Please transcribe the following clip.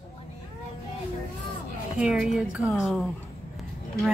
Here you go.